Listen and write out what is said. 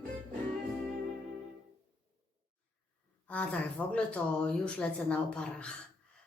A tak, w ogóle to już lecę na oparach.